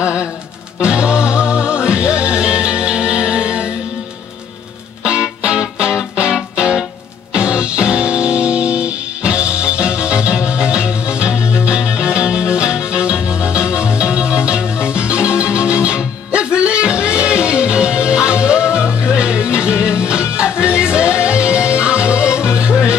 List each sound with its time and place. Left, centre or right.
0.7 s music: right
5.0 s music: right